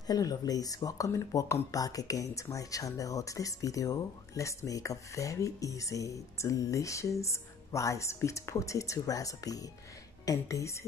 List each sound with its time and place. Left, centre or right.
0.0 s speech: left